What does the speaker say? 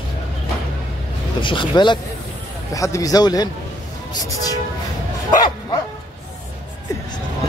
انت مش واخد بالك؟ في حد بيزاول هنا.